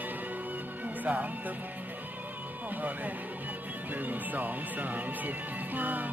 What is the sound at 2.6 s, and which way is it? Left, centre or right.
Speech, right.